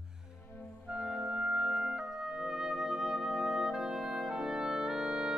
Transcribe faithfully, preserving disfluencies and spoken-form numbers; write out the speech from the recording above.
(no speech)